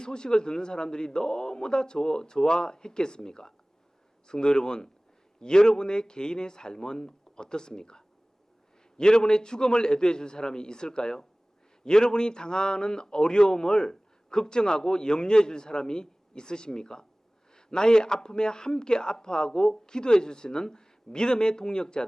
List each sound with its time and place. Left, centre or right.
0.0 s a man's voice: centre